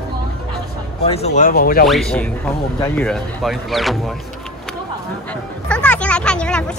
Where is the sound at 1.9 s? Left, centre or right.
Centre.